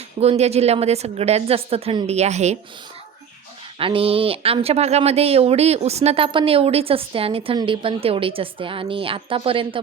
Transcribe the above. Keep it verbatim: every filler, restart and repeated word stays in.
गोंदिया जिल्ह्यामध्ये सगळ्यात जास्त थंडी आहे आणि आमच्या भागामध्ये एवढी उष्णता पण एवढीच असते आणि थंडी पण तेवढीच असते. आणि आत्तापर्यंत.